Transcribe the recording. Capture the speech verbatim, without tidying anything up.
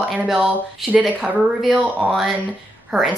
Annabelle, she did a cover reveal on her